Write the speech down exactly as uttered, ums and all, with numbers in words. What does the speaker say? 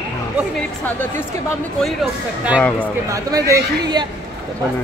वही मेरी पसंद होती है। उसके बाद में कोई रोक सकता है। इसके बाद तो मैं देख ली है।